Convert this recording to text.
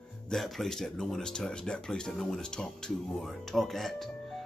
That place that no one has touched, that place that no one has talked to or talk at.